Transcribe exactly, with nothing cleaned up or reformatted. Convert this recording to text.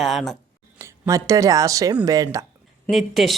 ആണ്. മറ്റൊരാശ്രയം വേണ്ട. നിത്യ.